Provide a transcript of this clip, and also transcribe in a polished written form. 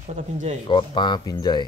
Kota Binjai. Kota Binjai.